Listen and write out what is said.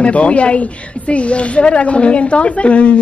Me fui ahí. Sí, es verdad, como que entonces.